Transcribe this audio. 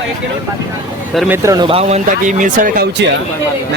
तर मित्रांनो, भाव म्हणता की मिसळ खाऊची हा.